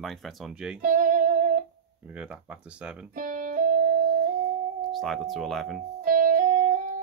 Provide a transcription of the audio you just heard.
9th fret on G. We go back to 7. Slide up to 11.